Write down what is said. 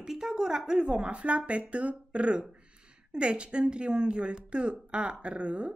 Pitagora îl vom afla pe TR. Deci, în triunghiul TAR,